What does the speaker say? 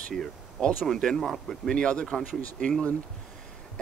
Here. Also in Denmark, but many other countries, England.